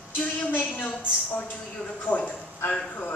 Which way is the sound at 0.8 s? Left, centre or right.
Left.